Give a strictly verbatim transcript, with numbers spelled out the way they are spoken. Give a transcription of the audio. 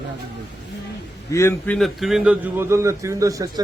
BNP নেতৃবৃন্দ, যুবদল নেতৃবৃন্দ, স্বেচ্ছা।